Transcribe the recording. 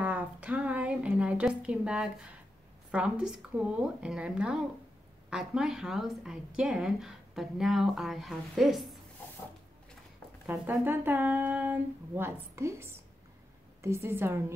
Have time, and I just came back from the school and I'm now at my house again, but now I have this. Dun, dun, dun, dun. What's this? This is our